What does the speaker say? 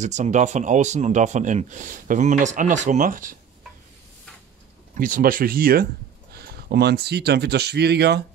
Sitzt dann da von außen und da von innen. Weil wenn man das andersrum macht, wie zum Beispiel hier, und man zieht, dann wird das schwieriger.